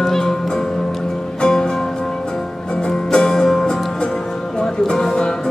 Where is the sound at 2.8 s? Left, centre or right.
Centre.